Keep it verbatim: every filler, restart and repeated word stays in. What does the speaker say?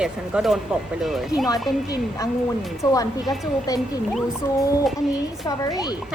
ฉันก็โดนตกไปเลย ผีน้อยเป็นกลิ่นองุ่น ส่วนปิกาจูเป็นกลิ่นยูซุอันนี้สตรอเบอรี่